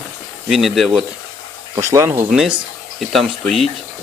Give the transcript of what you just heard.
Він іде от по шлангу вниз і там стоїть.